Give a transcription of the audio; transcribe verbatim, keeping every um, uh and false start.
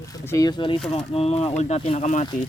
Kasi usually sa mga, ng mga old natin na kamatis,